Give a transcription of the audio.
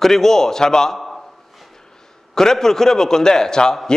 그리고 잘 봐. 그래프를 그려볼 건데, 자,